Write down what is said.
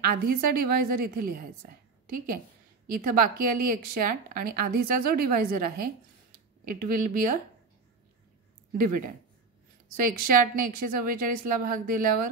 आधीचा डिवायझर इथे लिहायचा आहे. ठीक आहे. इथं बाकी आली 108 आणि आधीचा जो डिवायझर आहे, it will be a dividend. So 108ने 144ला भाग दिल्यावर.